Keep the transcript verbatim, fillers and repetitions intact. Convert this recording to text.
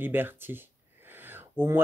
Liberty. Au mois.